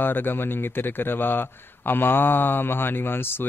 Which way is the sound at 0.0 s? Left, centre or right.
Left.